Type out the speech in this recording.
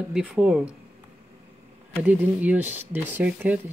Before, I didn't use this circuit.